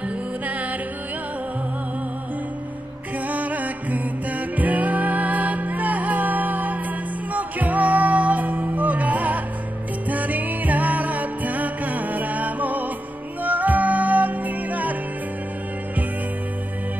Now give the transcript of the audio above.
くなるよ。ガラクタだったはずの今日が二人なら宝物になる。